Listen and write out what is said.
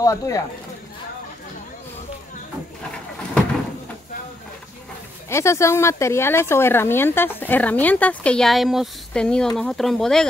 Esos son materiales o herramientas que ya hemos tenido nosotros en bodega.